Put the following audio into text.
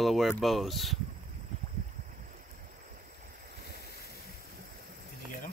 Delaware bows. Did you get him?